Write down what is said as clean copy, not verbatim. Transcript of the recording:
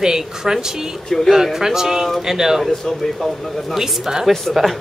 A crunchy and a Wispa. Wispa.